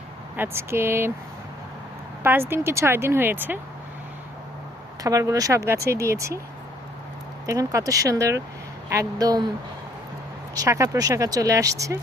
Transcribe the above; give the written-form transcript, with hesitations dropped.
আজকে 5 দিন কি 6 দিন হয়েছে। খাবারগুলো সব গাছেই দিয়েছি। দেখুন কত সুন্দর একদম শাখা প্রশাখা চলে আসছে।